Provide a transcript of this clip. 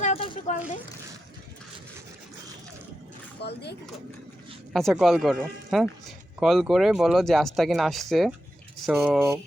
দাও তো একটু কল দে। কল দিয়ে কি করবো? আচ্ছা, কল করো। হ্যাঁ, কল করে বলো যে আস্তাকিন আসছে। সো।